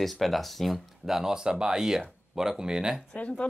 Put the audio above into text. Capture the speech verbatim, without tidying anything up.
Esse pedacinho da nossa Bahia. Bora comer, né? Sejam todos.